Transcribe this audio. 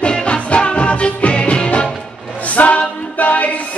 Santa.